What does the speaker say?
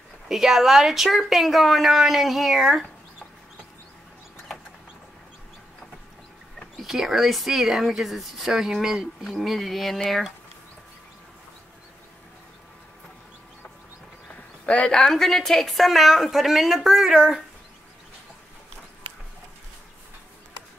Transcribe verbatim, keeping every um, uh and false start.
We got a lot of chirping going on in here. You can't really see them because it's so humid humidity in there. But I'm gonna take some out and put them in the brooder.